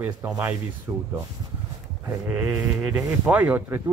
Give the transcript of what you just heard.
Questo mai vissuto. E poi oltretutto.